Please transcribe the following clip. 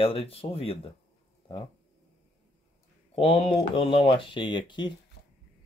Pedra dissolvida, tá? Como eu não achei aqui,